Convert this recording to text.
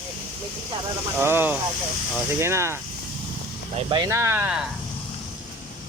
May kutsara naman. Oo. Oh, sige na. Bye-bye na.